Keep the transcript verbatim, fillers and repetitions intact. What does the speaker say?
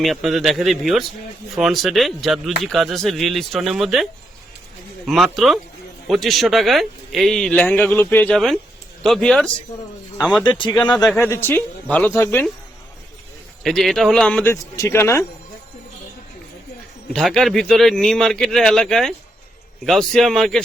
আমি আপনাদের দেখা দিই ভিউয়ার্স, ফ্রন্ট সাইডে জারদোজি কাজ আছে রিয়েল স্টোনের মধ্যে। মাত্র পঁচিশশো টাকায় এই লেহেঙ্গাগুলো পেয়ে যাবেন। তো ভিউয়ার্স, আমাদের ঠিকানা দেখা দিচ্ছি, ভালো থাকবেন। এই যে এটা হলো আমাদের ঠিকানা, ঢাকার ভিতরে নিউ মার্কেটের এলাকায় গাউসিয়া মার্কেট।